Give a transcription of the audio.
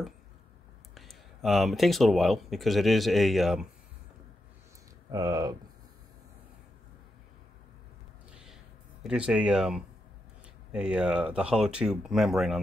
It takes a little while because it is a the hollow tube membrane on